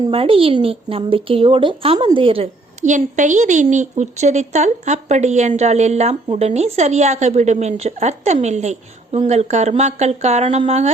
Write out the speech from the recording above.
மடியில் நீ நம்பிக்கையோடு அமர்ந்திரு. என் பெயரை நீ உச்சரித்தால் அப்படியென்றால் எல்லாம் உடனே சரியாகவிடும் என்று அர்த்தமில்லை. உங்கள் கர்மாக்கள் காரணமாக.